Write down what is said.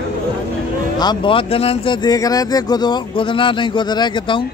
हम बहुत दिनन से देख रहे थे, गुदना नहीं गुद रहे किताऊँ।